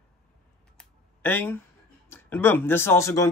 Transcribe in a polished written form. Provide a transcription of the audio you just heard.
A, and boom, this is also going